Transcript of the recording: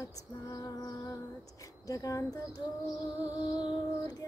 Mat, जगांतर.